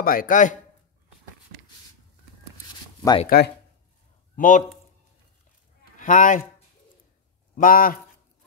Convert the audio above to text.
7 cây. 7 cây. 1 2 3.